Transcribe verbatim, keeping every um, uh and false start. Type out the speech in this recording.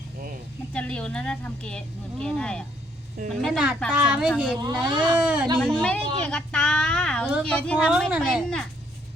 มันจะเร็วนะถ้าทำเกเหมือนเกได้อะ ขนาดตาไม่เห็นเลย มันไม่ได้เกี่ยวกับตา เออ เกที่ทำไม่เป็นน่ะ